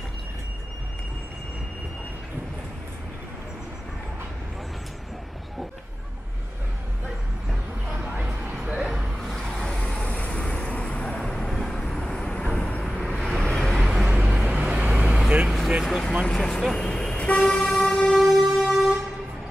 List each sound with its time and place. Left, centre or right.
8.3 s a sound: centre
8.8 s vehicle: centre
9.3 s vehicle: centre
12.0 s vehicle: centre
13.6 s vehicle: centre
15.8 s a sound: centre
16.3 s vehicle: centre
17.8 s train: centre
18.1 s music: centre